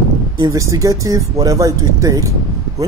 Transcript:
Investigative, whatever it will take.